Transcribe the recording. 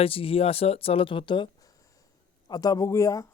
ही असं चालत होतं. आता बघूया.